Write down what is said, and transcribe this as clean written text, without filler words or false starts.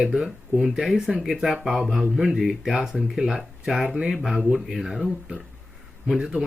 कोणत्याही संख्येचा पावभाग म्हणजे त्या संख्येला 4ने भागून येणारं उत्तर. म्हणजे तुम्हाला.